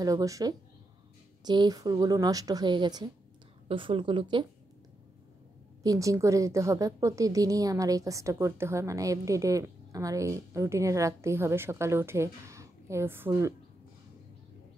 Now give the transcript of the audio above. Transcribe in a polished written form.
তাহলে অবশ্যই যেই ফুলগুলো নষ্ট হয়ে গেছে ওই ফুলগুলোকে পিঞ্চিং করে দিতে হবে। প্রতিদিনই আমার এই কাজটা করতে হয়, মানে এভরিডে আমার এই রুটিনে রাখতেই হবে। সকালে উঠে ফুল।